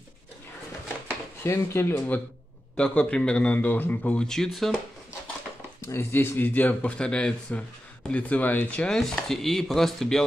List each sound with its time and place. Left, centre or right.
1.0 s speech: left
2.8 s speech: centre
5.8 s speech: left; by 10.2 s centre